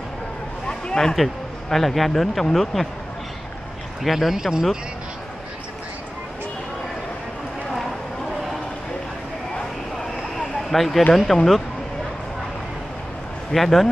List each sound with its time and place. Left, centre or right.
0.7 s a sound: centre
1.1 s speech: centre
4.0 s speech: centre
10.3 s a sound: centre
11.3 s speech: centre
13.5 s speech: centre